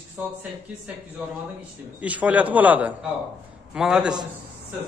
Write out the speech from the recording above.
Soat 8, 8:30 ishlaymiz. Ish faoliyati bo'ladi. Ha. Молодец. Siz.